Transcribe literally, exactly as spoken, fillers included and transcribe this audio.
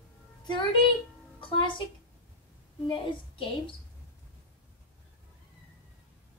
thirty classic N E S games.